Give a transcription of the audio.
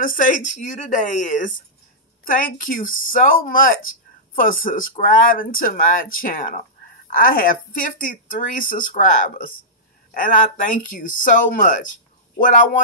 To say to you today is thank you so much for subscribing to my channel. I have 53 subscribers, and I thank you so much. What I want